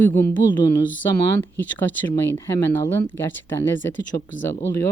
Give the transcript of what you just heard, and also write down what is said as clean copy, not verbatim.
Uygun bulduğunuz zaman hiç kaçırmayın. Hemen alın. Gerçekten lezzeti çok güzel oluyor.